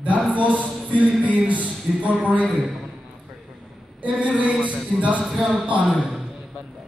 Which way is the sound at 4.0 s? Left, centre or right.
Right.